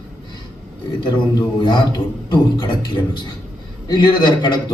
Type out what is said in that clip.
ಈ ಥರ ಒಂದು ಯಾರು ದೊಡ್ಡ ಒಂದು ಖಡಕ್ ಇರಬೇಕು ಸರ್. ಇಲ್ಲಿರೋದು ಯಾರು ಖಡಕ್?